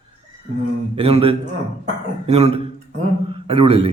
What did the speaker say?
എങ്ങനുണ്ട്? എങ്ങനുണ്ട്? അടിപൊളിയല്ലേ?